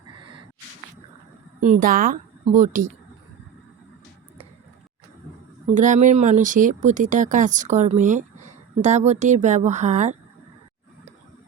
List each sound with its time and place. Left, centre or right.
1.6 s speech: right
5.7 s speech: right